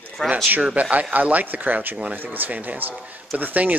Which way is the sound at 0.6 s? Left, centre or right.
Right.